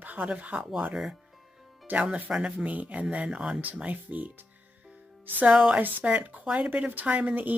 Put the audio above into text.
Pot of hot water down the front of me and then onto my feet. So I spent quite a bit of time in the